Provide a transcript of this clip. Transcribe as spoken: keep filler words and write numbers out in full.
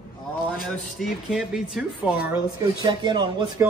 Oh, I know Steve can't be too far. Let's go check in on what's going